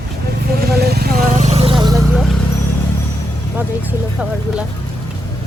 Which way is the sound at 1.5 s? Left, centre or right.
Centre.